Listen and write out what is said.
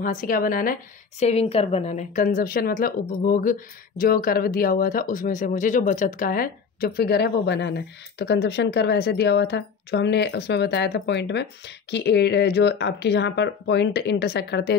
वहाँ से क्या बनाना है, सेविंग कर्व बनाना है। कंजप्शन मतलब उपभोग जो कर्व दिया हुआ था उसमें से मुझे जो बचत का है, जो फिगर है वो बनाना है। तो कंजप्शन कर्व ऐसे दिया हुआ था जो हमने उसमें बताया था पॉइंट में कि जो आपकी जहाँ पर पॉइंट इंटरसेक्ट करते हैं।